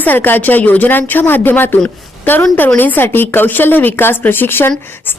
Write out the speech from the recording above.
सरकारच्या योजनांच्या माध्यमातून तरुण तरुणींसाठी कौशल्य विकास प्रशिक्षण.